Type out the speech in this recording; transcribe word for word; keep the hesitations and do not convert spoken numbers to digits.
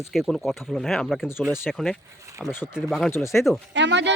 কেউ কোনো কথা বলো না, হ্যাঁ? আমরা কিন্তু চলে এসেছি এখন, আমরা সত্যি বাগান চলে এসেছি, তাই তো? আমাদের।